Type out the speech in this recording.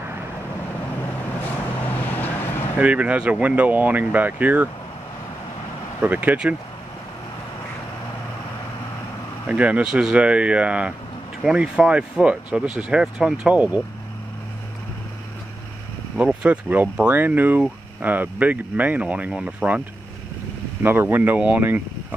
It even has a window awning back here for the kitchen. Again, this is a 25 foot, so this is half ton towable. Little fifth wheel, brand new big main awning on the front. Another window awning.